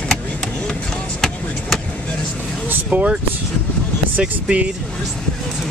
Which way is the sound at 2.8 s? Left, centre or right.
Right.